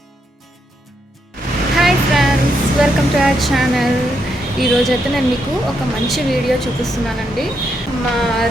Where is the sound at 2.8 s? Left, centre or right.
Centre.